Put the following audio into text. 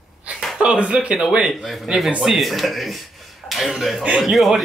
I was looking away. I didn't even see it. I didn't even know if I wanted You hold.